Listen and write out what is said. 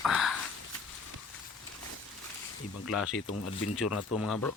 Ibang klase itong adventure na to, mga bro.